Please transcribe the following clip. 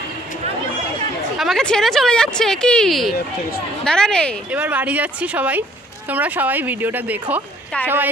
আমাকে ছেড়ে চলে যাচ্ছে কি? দাঁড়া রে। এবার বাড়ি যাচ্ছি সবাই, তোমরা সবাই ভিডিওটা দেখো সবাই।